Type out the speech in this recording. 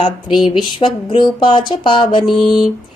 विश्वग्रूपा च पावनी।